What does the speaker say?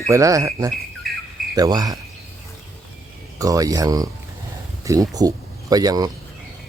ไปแล้วนะ แต่ว่า ก็ยัง ถึงผุก็ยัง